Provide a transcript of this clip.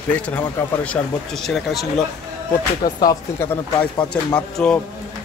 Best ধামাকা অফারের সর্বোচ্চ সেরা কালেকশনগুলো। প্রত্যেকটা সফট সিল্ক কাতানের প্রাইস পাচ্ছেন মাত্র।